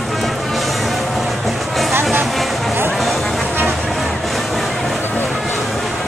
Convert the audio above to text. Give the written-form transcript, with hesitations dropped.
3番。